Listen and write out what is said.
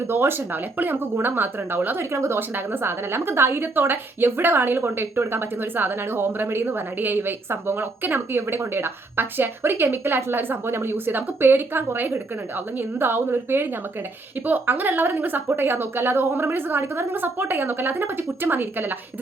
ദോഷം ഉണ്ടാവില്ല. എപ്പോഴും നമുക്ക് ഗുണം മാത്രമേ ഉണ്ടാവുള്ളൂ. അതൊരിക്കലും നമുക്ക് ദോഷം ഉണ്ടാകുന്ന സാധനമല്ല. നമുക്ക് ധൈര്യത്തോടെ എവിടെ വേണമെങ്കിലും കൊണ്ട് ഇട്ട് കൊടുക്കാൻ പറ്റുന്ന ഒരു സാധനമാണ് ഹോം റെമഡി എന്ന് പറഞ്ഞാൽ. DIY സംഭവങ്ങളൊക്കെ നമുക്ക് എവിടെ കൊണ്ടിടാം. പക്ഷേ ഒരു കെമിക്കൽ ആയിട്ടുള്ള ഒരു സംഭവം നമ്മൾ യൂസ് ചെയ്താൽ നമുക്ക് പേടിക്കാൻ കുറേ എടുക്കുന്നുണ്ട്. അല്ലെങ്കിൽ എന്താവും എന്നുള്ളൊരു പേടി നമുക്കുണ്ട്. ഇപ്പോൾ അങ്ങനെയുള്ളവരെ നിങ്ങൾ സപ്പോർട്ട് ചെയ്യാൻ നോക്കുക, അല്ലാതെ ഹോം റെമഡീസ് കാണിക്കുന്നവരെ നിങ്ങൾ സപ്പോർട്ട് ചെയ്യാൻ നോക്കുക. അതിനെപ്പറ്റി കുറ്റം പറഞ്ഞിരിക്കലല്ല. ഇത്.